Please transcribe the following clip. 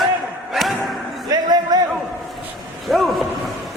เร่งเร่งเร่ง เร็ว